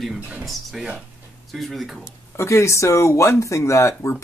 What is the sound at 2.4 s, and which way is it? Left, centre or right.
Speech, left.